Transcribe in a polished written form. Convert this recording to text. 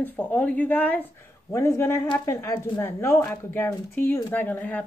For all of you guys. When it's going to happen, I do not know. I could guarantee you it's not going to happen.